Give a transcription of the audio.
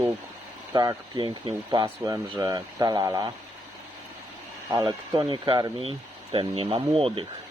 Tak pięknie upasłem, że talala. Ale kto nie karmi, ten nie ma młodych.